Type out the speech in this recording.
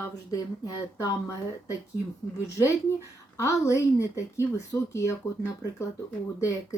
Завжди там такі бюджетні, але й не такі високі, як, от, наприклад, у деяких.